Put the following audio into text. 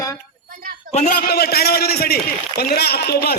15 October. टाळ्या वाजवण्यासाठी 15 October.